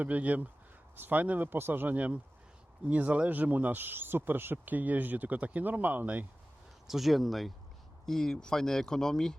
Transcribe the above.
Przebiegiem, z fajnym wyposażeniem. Nie zależy mu na super szybkiej jeździe, tylko takiej normalnej, codziennej i fajnej ekonomii.